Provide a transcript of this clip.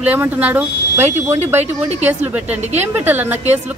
ఏమంటున్నాడు? బయటికి పోండి, బయటికి పోండి, కేసులు పెట్టండి. ఏం పెట్టాలన్న కేసులు?